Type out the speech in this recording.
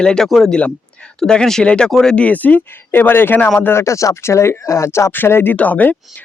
সেলাইটা করে দিলাম। তো দেখেন সেলাইটা করে দিয়েছি। এবার এখানে আমাদের একটা চাপ সেলাই দিতে হবে।